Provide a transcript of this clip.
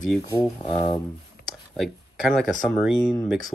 Vehicle, like kind of like a submarine mixed